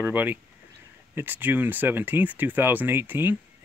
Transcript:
Everybody. It's June 17th, 2018,